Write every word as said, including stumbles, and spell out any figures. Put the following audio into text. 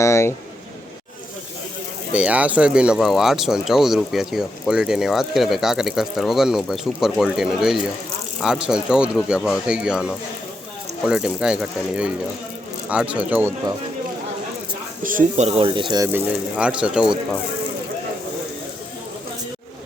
ભાઈ, આ સોયાબીનનો ભાવ આઠસો ને ચૌદ રૂપિયા થયો. ક્વોલિટીની વાત કરીએ ભાઈ, કાંકરી કસ્તર વગરનું ભાઈ, સુપર ક્વોલિટીનું જોઈ લ્યો. આઠસો ને ચૌદ રૂપિયા ભાવ થઈ ગયો આનો. ક્વોલિટીમાં કાંઈ ઘટે નહીં, જોઈ લ્યો. આઠસો ચૌદ ભાવ, super quality soybean જોઈ લ્યો, આઠસો ચૌદ ભાવ.